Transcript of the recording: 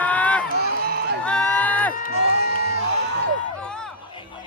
ย